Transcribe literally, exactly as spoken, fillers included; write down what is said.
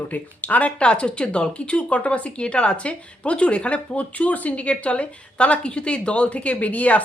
ওঠে। আর একটা আছে হচ্ছে দল। কিছু কন্ট্রোভার্সি ক্রিয়েটার আছে প্রচুর, এখানে প্রচুর সিন্ডিকেট চলে, তারা কিছুতেই দল থেকে বেরিয়ে।